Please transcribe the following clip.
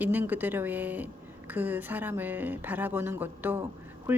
있는 그대로의 그 사람을 바라보는 것도.